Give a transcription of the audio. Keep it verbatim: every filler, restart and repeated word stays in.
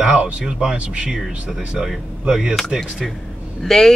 The house. He was buying some shears that they sell here. Look, he has sticks too. They.